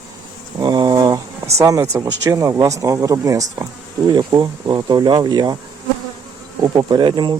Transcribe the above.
А саме це вощина власного виробництва, ту, яку виготовляв я у попередньому.